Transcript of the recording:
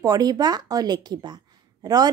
ପଢ଼ିବା ଓ ଲେଖିବା। ର।